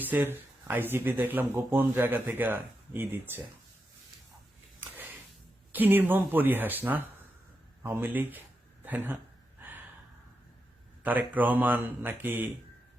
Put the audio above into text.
পুলিশের আইজিপি দেখলাম গোপন জায়গা থেকে দিচ্ছে। কি নির্মম পরিহাস না আওয়ামী লীগ, তাই না? তারেক রহমান নাকি।